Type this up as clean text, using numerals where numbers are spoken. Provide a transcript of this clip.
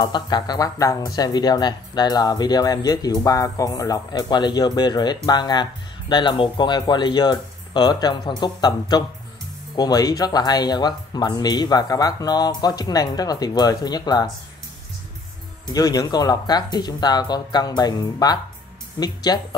Tất cả các bác đang xem video này. Đây là video em giới thiệu ba con lọc Equalizer BRS 3000. Đây là một con Equalizer ở trong phân khúc tầm trung của Mỹ, rất là hay nha các bác, mạnh Mỹ và các bác nó có chức năng rất là tuyệt vời. Thứ nhất là như những con lọc khác thì chúng ta có cân bằng bass, mid chép.